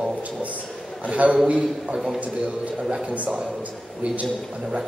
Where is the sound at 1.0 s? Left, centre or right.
Right.